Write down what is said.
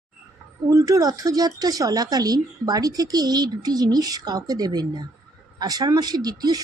উল্টো রথযাত্রা চলাকালীন বাড়ি থেকে এই দুটি জিনিস কাউকে দেবেন না। আষাঢ় মাসের দ্বিতীয়।